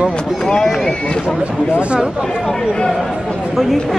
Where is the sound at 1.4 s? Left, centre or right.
Right.